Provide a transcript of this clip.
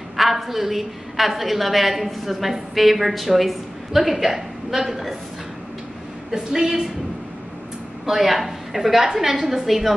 Absolutely, absolutely love it. I think this was my favorite choice. Look at that. Look at this. The sleeves. Oh yeah, I forgot to mention the sleeves on